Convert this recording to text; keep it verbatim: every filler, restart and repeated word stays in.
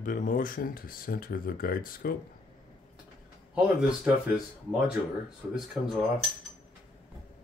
A bit of motion to center the guide scope. All of this stuff is modular, so this comes off.